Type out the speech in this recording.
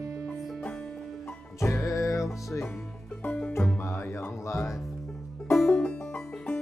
Jealousy took my young life.